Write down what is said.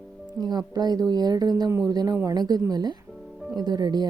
ಈಗ ಹಪ್ಪಳ ಇದು 2ರಿಂದ 3 ದಿನ ಒಣಗಿದ ಮೇಲೆ ಇದು ರೆಡಿ.